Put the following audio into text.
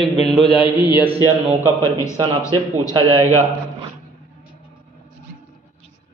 एक विंडो जाएगी, यस या नो का परमिशन आपसे पूछा जाएगा।